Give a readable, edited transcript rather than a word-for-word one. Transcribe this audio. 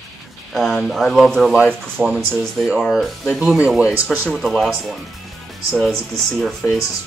And I love their live performances. They blew me away, especially with the last one. So as you can see, her face is